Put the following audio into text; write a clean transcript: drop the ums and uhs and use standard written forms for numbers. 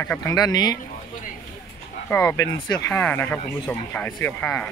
ครับทางด้านนี้ ก็เป็นเสื้อผ้านะครับคุณผู้ชมขายเสื้อผ้า